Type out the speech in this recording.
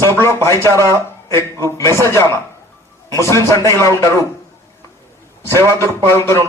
सब लोग भाईचारा एक మెసేజ్ आना. ముస్లిమ్స్ అంటే ఇలా ఉంటారు, సేవా దృక్పథంతో.